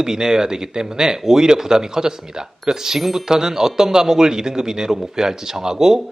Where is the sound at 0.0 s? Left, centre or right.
Right.